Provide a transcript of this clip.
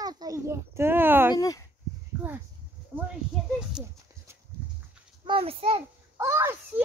Є. Так. Клас. Може, ще десь є? Мама, все. Ось.